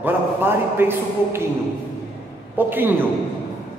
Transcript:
Agora pare e pense um pouquinho. Pouquinho.